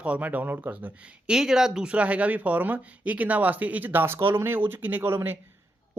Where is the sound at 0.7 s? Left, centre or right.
Centre.